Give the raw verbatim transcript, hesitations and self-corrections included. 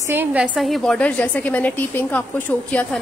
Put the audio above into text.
Same वैसा ही border जैसा कि मैंने टी पिंक आपको शो किया था।